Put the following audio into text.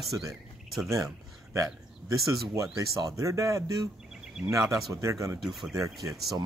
Precedent to them that this is what they saw their dad do. Now that's what they're going to do for their kids. So.